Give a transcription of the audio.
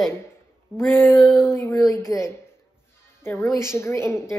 Really, really good. They're really sugary and they're